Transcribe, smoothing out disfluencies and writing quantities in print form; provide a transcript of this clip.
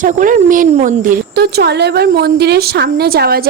ঠাকুরের মেন মন্দির। তো চলো এবার মন্দিরের সামনে যাওয়া যাক।